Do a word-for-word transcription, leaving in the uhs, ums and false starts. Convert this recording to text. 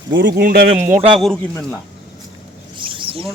গরু কোনো টাইমে মোটা গরু কিনবেন না। কোনো।